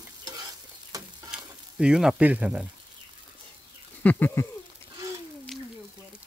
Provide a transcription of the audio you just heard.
Y una Pilsener.